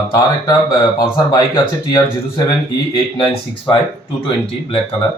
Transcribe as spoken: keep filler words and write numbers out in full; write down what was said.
তার একটা Pulsar bike আছে T R zero seven E eight nine six five two twenty black colour.